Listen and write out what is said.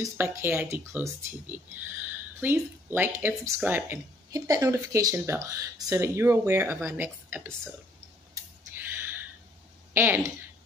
By KID Close TV. Please like and subscribe and hit that notification bell so that you're aware of our next episode. And